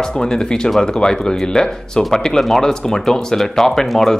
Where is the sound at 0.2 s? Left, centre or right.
Centre.